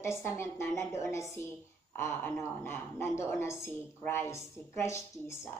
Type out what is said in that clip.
Testament na, nandoon na si Christ Jesus.